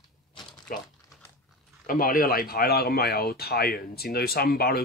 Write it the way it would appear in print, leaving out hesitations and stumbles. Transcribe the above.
嗱，咁啊呢個例牌啦，咁啊有太陽戰隊森巴女。